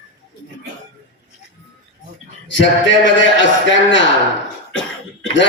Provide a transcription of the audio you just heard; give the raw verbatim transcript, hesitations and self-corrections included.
सत्तेमध्ये असताना जर.